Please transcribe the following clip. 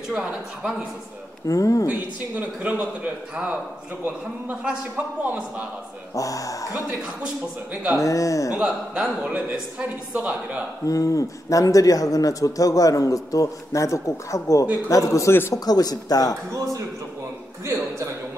해줘야 하는 가방이 있었어요. 이 친구는 그런 것들을 다 무조건 하나씩 확보하면서 나아갔어요. 그것들이 갖고 싶었어요. 그러니까 뭔가 난 원래 내 스타일이 있어가 아니라 남들이 하거나 좋다고 하는 것도 나도 꼭 하고 나도 그 속에 속하고 싶다. 그것을 무조건 그게 언제나.